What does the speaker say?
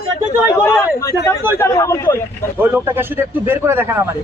ওই লোকটাকে শুধু একটু বের করে দেখান আমারে।